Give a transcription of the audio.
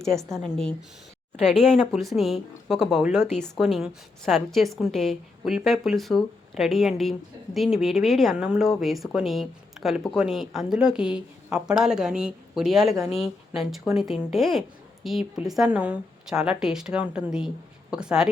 చేస్తానండి. రెడీ అయిన పులుసుని ఒక బౌల్లో తీసుకొని సర్వ్ చేసుకుంటే ఉల్లిపాయ పులుసు రెడీ అండి. దీన్ని వేడివేడి అన్నంలో వేసుకొని కలుపుకొని అందులోకి అప్పడాలు కానీ వడియాలు కానీ నంచుకొని తింటే ఈ పులుసన్నం చాలా టేస్ట్గా ఉంటుంది. ఒకసారి.